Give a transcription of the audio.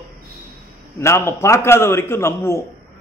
நாம் பார்க்காத வரைக்கும் நம்புவோம்.